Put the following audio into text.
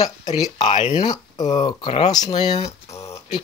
Реально красная.